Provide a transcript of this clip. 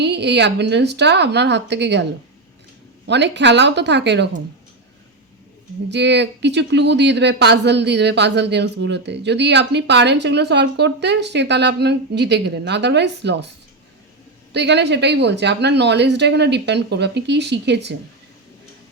এই অ্যাবান্ডেন্সটা আপনার হাত থেকে গেল। অনেক খেলাও তো থাকে এরকম যে কিছু ক্লু দিয়ে দেবে, পাজল দিয়ে দেবে। পাজল গেমসগুলোতে যদি আপনি পারেন সেগুলো সলভ করতে, তাহলে আপনার জিতে গেলেন, আদারওয়াইজ লস। তো এখানে সেটাই বলছে, আপনার নলেজটা এখানে ডিপেন্ড করবে আপনি কী শিখেছেন।